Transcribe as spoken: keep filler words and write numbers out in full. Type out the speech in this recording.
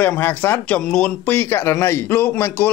ព្រះមហាក្សត្រចំនួនពីរករណី។ លោកមង្គល